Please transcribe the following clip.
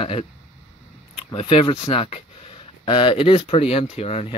My favourite snack. It is pretty empty around here.